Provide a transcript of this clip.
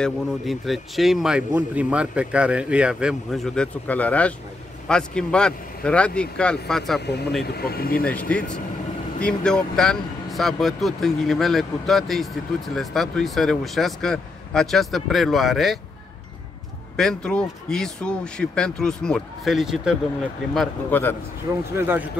Unul dintre cei mai buni primari pe care îi avem în județul Călărași. A schimbat radical fața comunei, după cum bine știți. Timp de 8 ani s-a bătut, în ghilimele, cu toate instituțiile statului să reușească această preluare pentru ISU și pentru SMURD. Felicitări, domnule primar, încă o dată. Și vă mulțumesc de ajutor.